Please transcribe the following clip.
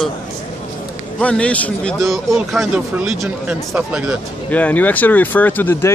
One nation with all kind of religion and stuff like that. Yeah, and you actually refer to the day.